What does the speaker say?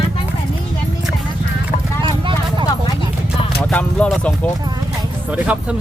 ตั้งแต่นี่ยันนี่เลยนะคะได้กล่องละ20 บาท อ๋อตำรอบละสองครก สวัสดีครับท่าน